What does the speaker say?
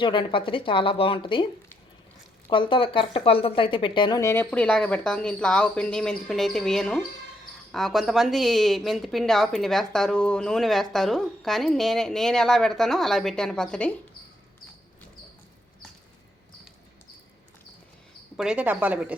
చూడండి, పచ్చడి చాలా బాగుంటుంది. కొలతలు కరెక్ట్ కొలతలతో అయితే పెట్టాను. నేను ఎప్పుడు ఇలాగే పెడతాను. దీంట్లో ఆవు పిండి మెంతిపిండి అయితే వేయను. కొంతమంది మెంతిపిండి ఆవు పిండి వేస్తారు, నూనె వేస్తారు. కానీ నేను ఎలా పెడతానో అలా పెట్టాను పచ్చడి. ఇప్పుడైతే డబ్బాలో పెట్టేస్తాను.